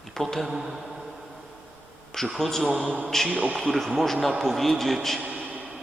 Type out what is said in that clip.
I potem przychodzą ci, o których można powiedzieć,